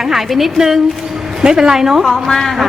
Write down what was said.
หายไปนิดนึง ไม่เป็นไรเนาะ เพราะมาก